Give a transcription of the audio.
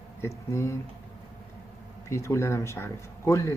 2 P 2 اللي أنا مش عارفها. كل.